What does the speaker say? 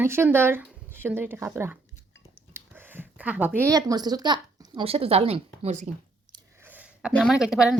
অনেক সুন্দর সুন্দর এটা খা তোরা খা। বাপরে, এত মরিচ কা, অবশ্যই তো জাল নেই মরিচ। আপনি আমার কইতে পারেন।